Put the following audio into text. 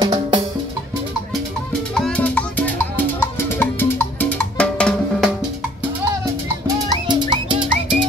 (no speech)